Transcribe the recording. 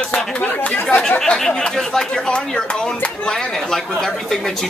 You got, I mean, you just like you're on your own planet, like with everything that you.